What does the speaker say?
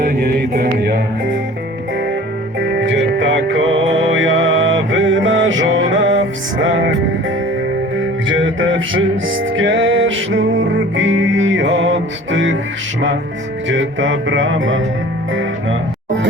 Niej ten jacht? Gdzie ta koja wymarzona w snach? Gdzie te wszystkie sznurki od tych szmat? Gdzie ta brama na